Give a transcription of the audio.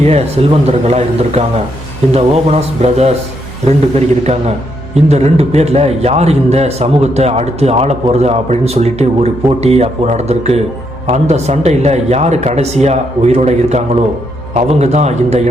செல்வந்தர்களாக இருந்திருக்காங்க. இந்த ஓபனாஸ் பிரதர்ஸ் 2 பேர் இருக்காங்க. இந்த 2 பேரில் யார் இந்த சமூகத்தை அடுத்து ஆள போகிறது அப்படின்னு சொல்லிட்டு ஒரு போட்டி அப்போ நடந்திருக்கு. அந்த சண்டையில் யார் கடைசியாக உயிரோட இருக்காங்களோ அவங்க தான் இந்த